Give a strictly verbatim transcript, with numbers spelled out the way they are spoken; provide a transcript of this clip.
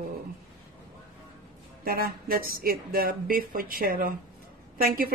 Tara, let's eat the beef pochero. Thank you for